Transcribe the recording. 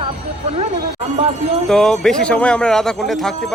তো বেশি সময় আমরা রাধাকুণ্ডে থাকতে।